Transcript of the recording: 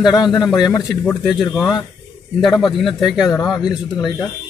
இந்த இடம் வந்து நம்ம எமர் ஷீட் போட்டு தேய்ச்சிருக்கோம். இந்த இடம் பார்த்தீங்கன்னா தேய்க்காத இடம். வீடு சுற்றுங்க லைட்டாக.